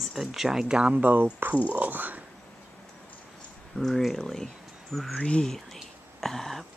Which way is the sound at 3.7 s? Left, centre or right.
Centre.